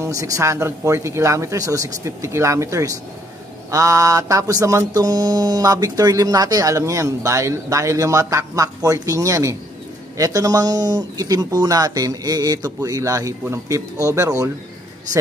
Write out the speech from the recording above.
640 kilometers o 650 kilometers. Tapos naman tong mga Victor Lim natin, alam niyo yan, dahil yung mga Takmak 14 yan eh. Ito namang itim po natin, eh, ito po ilahi po ng 5th overall.